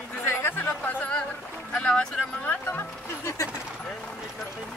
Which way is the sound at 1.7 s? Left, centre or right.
Centre.